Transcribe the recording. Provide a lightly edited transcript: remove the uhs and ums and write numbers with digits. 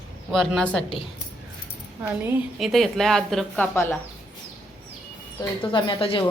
वरणासाठी. आणि इथं घेतलं आहे अद्रक कापाला. तर इथंच आम्ही आता जेवण.